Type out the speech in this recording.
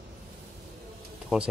Kalau saya